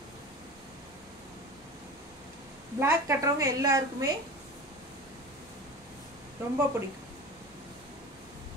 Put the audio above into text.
Black கட்டுறவங்க எல்லாருக்குமே ரொம்ப பிடிக்கும்.